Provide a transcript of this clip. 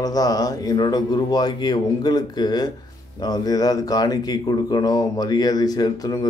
தான் என்னோட குருவாகிய உங்களுக்கு நான் வந்து ஏதாவது காணிக்கை கொடுக்கணும், மரியாதை செலுத்தணுங்க.